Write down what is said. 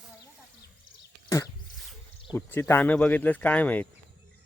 कुठची ताणं बघितलंस काय माहीत.